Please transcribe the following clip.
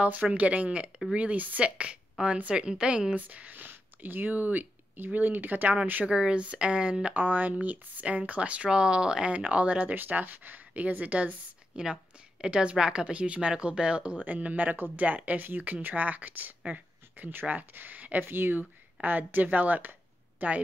From getting really sick on certain things, you really need to cut down on sugars and on meats and cholesterol and all that other stuff, because it does, you know, it does rack up a huge medical bill and a medical debt if you develop diabetes.